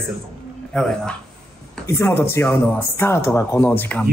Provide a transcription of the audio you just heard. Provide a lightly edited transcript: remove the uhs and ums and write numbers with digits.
すると思う。やばいな。いつもと違うのはスタートがこの時間。